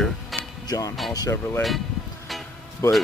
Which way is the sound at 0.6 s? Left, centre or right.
Left.